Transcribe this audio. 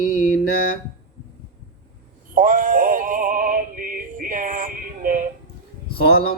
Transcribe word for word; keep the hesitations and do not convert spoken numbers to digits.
খালিদিনা। খ।